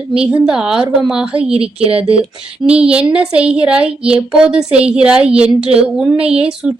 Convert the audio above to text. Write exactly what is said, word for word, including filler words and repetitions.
மிகுந்த ஆர்வமாக இருக்கிறது. நீ என்ன செய்கிறாய், எப்போது செய்கிறாய் என்று உன்னையே சுற்றி.